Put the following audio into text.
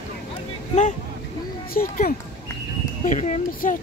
Ma, sister.